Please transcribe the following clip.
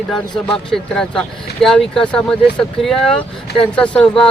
विधानसभा क्षेत्राचा त्या विकासामध्ये सक्रिय त्यांचा सहभाग.